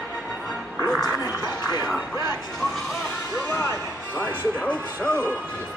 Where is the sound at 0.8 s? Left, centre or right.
Centre.